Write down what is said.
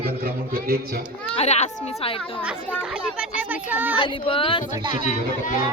मैदान क्रमांक 1चा. अरे, आसमी साईड खाली बस. चुरशीची लढत आपल्याला.